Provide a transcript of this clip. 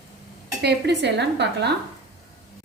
இப்போ எப்படி செய்யலான்னு பார்க்கலாம்.